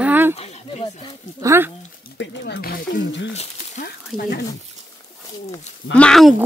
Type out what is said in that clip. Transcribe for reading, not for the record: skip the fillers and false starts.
Mango.